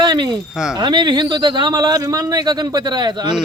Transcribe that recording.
आम्ही. आम्ही बी हिंदू, तर आम्हाला अभिमान नाही का गणपती रायाचा? आणि